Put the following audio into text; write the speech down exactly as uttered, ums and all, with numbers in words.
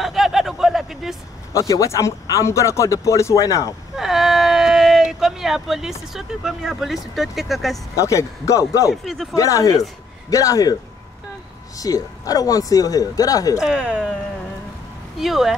I gotta go like this. Okay, what? I'm I'm gonna call the police right now. Hey, come here, police. It's okay, come here, police. Don't take a case. Okay, go, go. If it's for Get out here. police. Get out here. Shit, I don't want to see you here. Get out here. Uh, you, eh?